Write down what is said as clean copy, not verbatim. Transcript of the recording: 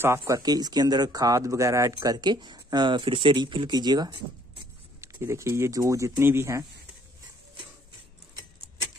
साफ करके इसके अंदर खाद वगैरह ऐड करके फिर से रिफिल कीजिएगा। ये देखिए, ये जो जितनी भी हैं।